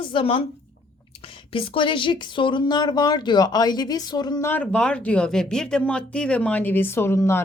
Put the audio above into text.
Zaman psikolojik sorunlar var diyor, ailevi sorunlar var diyor ve bir de maddi ve manevi sorunlar.